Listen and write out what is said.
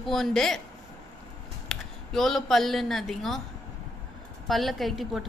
பூண்டு எவ்வளோ பல்லுன்னு அதிகம் பல்ல கைட்டி போட்டு.